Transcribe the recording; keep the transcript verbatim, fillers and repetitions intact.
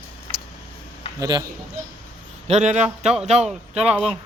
เดี๋ยวเดี๋ยวเดี๋ยวเดี๋ยวเดี๋ยวเจ้าเจ้าเจ้าเลาะเบิ่ง